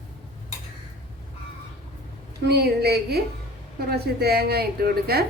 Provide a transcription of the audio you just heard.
ഇനി ഇതിലേക്ക് കുറച്ച് തേങ്ങ ഇട്ട് കൊടുക്കാം.